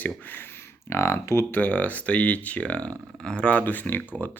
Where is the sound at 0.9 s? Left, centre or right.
Left.